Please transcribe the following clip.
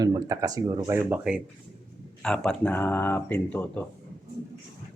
Magtaka siguro kayo bakit apat na pinto to.